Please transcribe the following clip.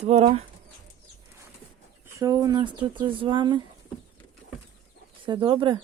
Двора. Що у нас тут з вами? Все добре?